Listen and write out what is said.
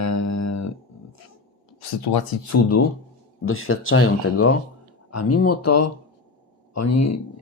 W sytuacji cudu, doświadczają tego, a mimo to oni